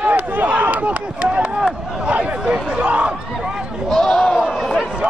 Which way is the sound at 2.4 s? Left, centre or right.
Right.